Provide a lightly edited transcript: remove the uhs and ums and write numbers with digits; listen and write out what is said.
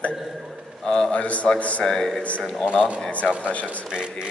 I'd just like to say it's an honor and it's our pleasure to be here.